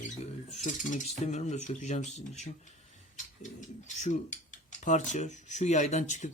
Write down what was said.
Sökmek istemiyorum da sökeceğim sizin için. Şu parça şu yaydan çıkık.